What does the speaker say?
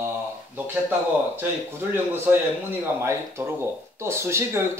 놓겠다고 저희 구들연구소에 문의가 많이 들어오고 또 수시교육도.